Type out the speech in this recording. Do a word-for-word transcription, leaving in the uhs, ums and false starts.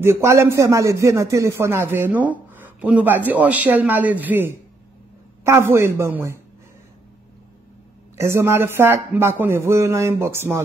Dekwa lè m fè maledve nan telefòn avè nou, pou nou pa di, "Oh, Shell maledve." Pa voye l ban mwen. As a matter of fact, m pa konnen, voye l nan inbox.